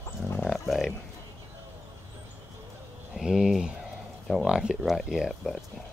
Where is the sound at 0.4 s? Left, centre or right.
Centre.